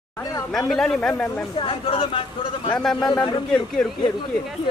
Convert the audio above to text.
Ma'am मिला नहीं, ma'am ma'am ma'am ma'am ma'am ma'am ma'am रुकिए रुकिए रुकिए रुकिए।